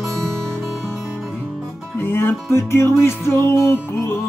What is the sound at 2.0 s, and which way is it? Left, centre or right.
Music, left.